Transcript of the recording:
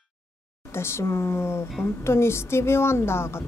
私も本当にスティービー・ワンダーが。